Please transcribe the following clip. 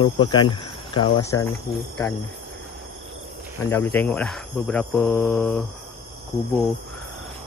Merupakan kawasan hutan. Anda boleh tengoklah beberapa kubur.